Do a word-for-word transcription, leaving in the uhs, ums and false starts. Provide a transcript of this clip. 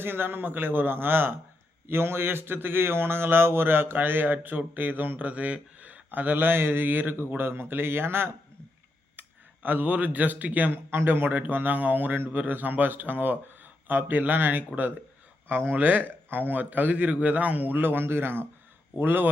தானே மக்களே வருவாங்க. இவங்க இஷ்டத்துக்கு இவனுங்களா ஒரு கதையை அடிச்சு விட்டு இதுன்றது அதெல்லாம் இது இருக்கக்கூடாது மக்களே. ஏன்னா அது ஒரு ஜஸ்ட் கேம். ஆண்டே பொண்டாட்டி வந்தாங்க, அவங்க ரெண்டு பேரும் சம்பாதிச்சிட்டாங்கோ அப்படியெல்லாம் நினைக்கக்கூடாது. அவங்களே அவங்க தகுதி இருக்கவே தான் அவங்க உள்ளே வந்துக்கிறாங்க. உள்ளே.